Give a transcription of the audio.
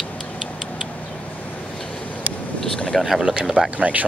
Just going to go and have a look in the back, make sure